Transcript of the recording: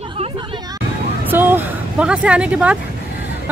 सो वहाँ से आने के बाद।